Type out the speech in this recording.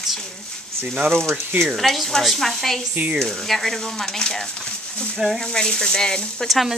See, not over here. But I just washed my face. Here. Got rid of all my makeup. Okay. I'm ready for bed. What time is